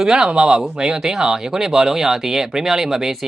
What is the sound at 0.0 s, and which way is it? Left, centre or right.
Speech, right.